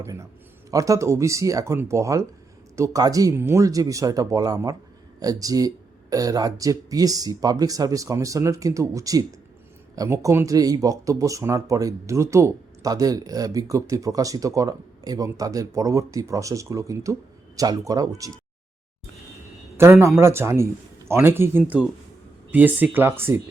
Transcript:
না। অর্থাৎ ওবিসি এখন বহাল। তো কাজেই মূল যে বিষয়টা বলা আমার, যে রাজ্যের PSC, public service কমিশনের কিন্তু উচিত মুখ্যমন্ত্রী এই বক্তব্য শোনার পরে দ্রুত তাদের বিজ্ঞপ্তি প্রকাশিত করা এবং তাদের পরবর্তী প্রসেসগুলো কিন্তু চালু করা উচিত। কারণ আমরা জানি অনেকেই কিন্তু পিএসসি ক্লার্কশিপ।